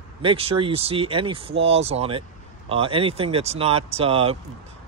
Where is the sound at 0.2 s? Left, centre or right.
Centre.